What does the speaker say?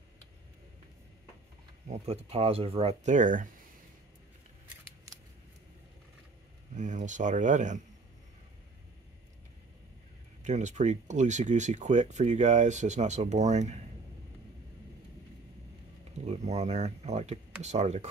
We'll put the positive right there, and we'll solder that in. Doing this pretty loosey-goosey quick for you guys, so it's not so boring. A little bit more on there. I like to solder the